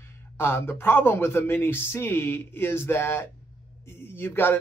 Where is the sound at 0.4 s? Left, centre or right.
Left.